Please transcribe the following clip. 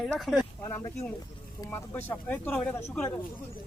আমরা কি হবো? মাতব্বর সাহেব, এই তোরা হইরা শুক্র।